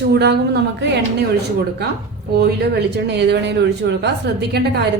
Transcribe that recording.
ചൂടാകുമ്പോൾ നമുക്ക് എണ്ണ ഒഴിച്ചു കൊടുക്കാം. ഓയിലോ വെളിച്ചെണ്ണ ഏത് വേണമെങ്കിലും ഒഴിച്ചു കൊടുക്കാം. ശ്രദ്ധിക്കേണ്ട കാര്യം